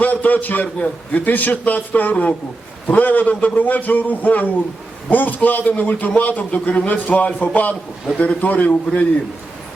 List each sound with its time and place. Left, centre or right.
0.0 s a man's voice: left